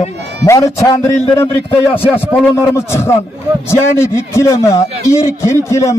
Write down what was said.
Mana Chandrildan ham bir ikkita yaxshi-yaxshi polvonlarimiz chiqqan. Janibek kelami, Erkin kelami.